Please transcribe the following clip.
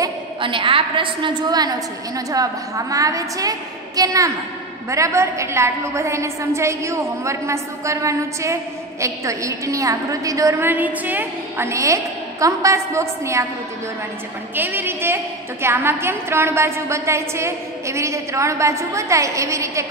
અને આ પ્રશ્ન જોવાનો છે, એનો જવાબ હામાં આવે છે કે નામાં, બરાબર? એટલે આટલું બધાને સમજાઈ ગયું. હોમવર્કમાં શું કરવાનું છે? એક તો ઈંટની આકૃતિ દોરવાની છે અને એક કંપાસ બોક્સની આકૃતિ દોરવાની છે. પણ કેવી રીતે? તો કે આમાં કેમ ત્રણ બાજુ બતાય છે, એવી રીતે ત્રણ બાજુ બતાય એવી રીતે.